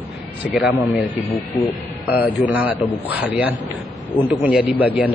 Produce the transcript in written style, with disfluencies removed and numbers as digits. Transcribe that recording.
Segera memiliki buku jurnal atau buku harian untuk menjadi bagian.